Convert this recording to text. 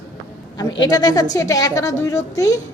আমি এটা দেখাচ্ছি, এটা 1 আনা 2 রত্তি।